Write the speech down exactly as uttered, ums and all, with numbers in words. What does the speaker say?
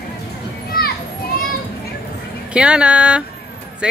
Kiana!